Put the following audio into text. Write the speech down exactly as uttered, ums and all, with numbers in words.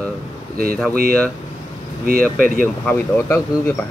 និយាយថាវាវាពេលដែលយើងបង្ហោះវីដេអូទៅគឺវា។